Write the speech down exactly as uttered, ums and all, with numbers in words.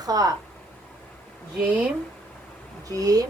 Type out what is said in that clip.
Kha. Jim, Jim.